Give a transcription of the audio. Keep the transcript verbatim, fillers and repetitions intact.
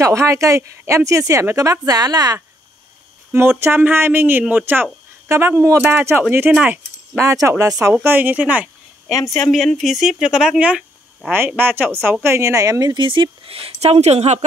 Chậu hai cây, em chia sẻ với các bác giá là một trăm hai mươi nghìn một chậu. Các bác mua ba chậu như thế này, ba chậu là sáu cây như thế này, em sẽ miễn phí ship cho các bác nhé. Đấy, ba chậu sáu cây như này em miễn phí ship. Trong trường hợp